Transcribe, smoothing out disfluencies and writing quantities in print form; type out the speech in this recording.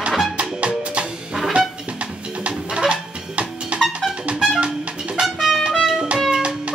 (no speech)